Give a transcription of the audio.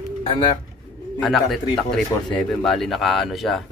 Anak ni Anak ni TAC 347, bali nakaano siya.